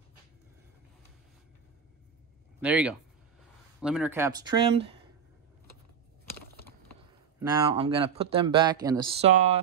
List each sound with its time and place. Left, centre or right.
2.6 s speech: centre
7.3 s speech: centre